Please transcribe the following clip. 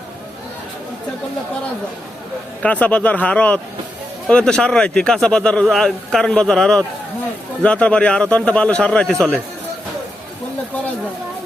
ইচ্ছা করলে করা যায়। কাঁচা বাজার হারত ওখানে তো সার রাইতে, কাঁচা বাজার, কারণ বাজার হারত, যাত্রাবাড়ি হারত, অন্ত ভালো সার রাইতে চলে। করলে করা যায়।